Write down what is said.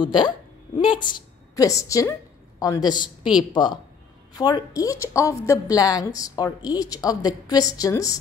The next question on this paper. For each of the blanks or each of the questions,